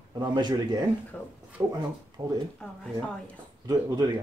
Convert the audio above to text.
And I'll measure it again. Cool. Oh, hang on, hold it in. All right. Yeah. Oh, yes. We'll do it again.